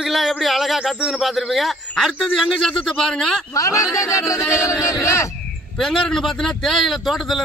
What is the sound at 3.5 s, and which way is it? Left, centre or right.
Music, left.